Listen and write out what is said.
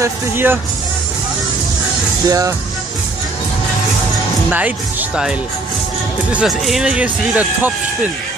Hier der Night Style. Das ist was Ähnliches wie der Top Spin.